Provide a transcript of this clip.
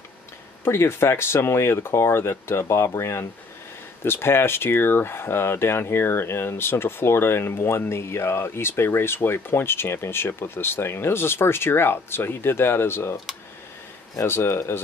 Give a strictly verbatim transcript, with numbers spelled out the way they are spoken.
Pretty good facsimile of the car that uh, Bob ran this past year uh, down here in Central Florida and won the uh, East Bay Raceway Points Championship with this thing. And it was his first year out, so he did that as a as a as